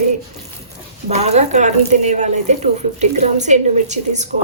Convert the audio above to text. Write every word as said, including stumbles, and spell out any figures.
బాగా కారం తినే వాళ్ళైతే two fifty grams ఎండుమిర్చి తీసుకోవాలి.